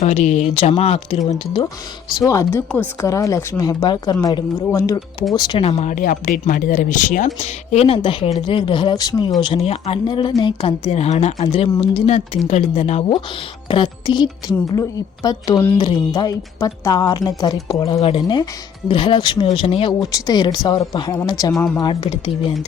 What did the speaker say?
ಸಾರಿ, ಜಮಾ ಆಗ್ತಿರುವಂಥದ್ದು. ಸೊ ಅದಕ್ಕೋಸ್ಕರ ಲಕ್ಷ್ಮಿ ಹೆಬ್ಬಾಳ್ಕರ್ ಮೇಡಮ್ ಅವರು ಒಂದು ಪೋಸ್ಟನ್ನು ಮಾಡಿ ಅಪ್ಡೇಟ್ ಮಾಡಿದ್ದಾರೆ. ವಿಷಯ ಏನಂತ ಹೇಳಿದರೆ, ಗೃಹಲಕ್ಷ್ಮಿ ಯೋಜನೆಯ 12ನೇ ಕಂತಿನ ಹಣ, ಅಂದರೆ ಮುಂದಿನ ತಿಂಗಳಿಂದ ನಾವು ಪ್ರತಿ ತಿಂಗಳು 21ರಿಂದ 26ನೇ ತಾರೀಕು ಒಳಗಡೆ ಗೃಹಲಕ್ಷ್ಮಿ ಯೋಜನೆಯ ಉಚಿತ 2000 ರೂಪಾಯಿ ಹಣವನ್ನು ಜಮಾ ಮಾಡಿಬಿಡ್ತೀವಿ ಅಂತ.